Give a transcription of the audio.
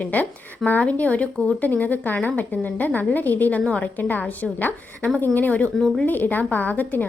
മാവിന്റെ ഒരു കൂട്ട് നിങ്ങൾക്ക് കാണാൻ പറ്റുന്നുണ്ട്. നല്ല രീതിയിലൊന്നും ഉറയ്ക്കേണ്ട ആവശ്യമില്ല. നമുക്കിങ്ങനെ ഒരു നുള്ളി ഇടാൻ പാകത്തിനാണ്.